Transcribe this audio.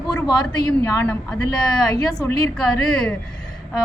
ஒவ்வொரு வார்த்தையும் ஞானம். அதில் ஐயா சொல்லியிருக்காரு.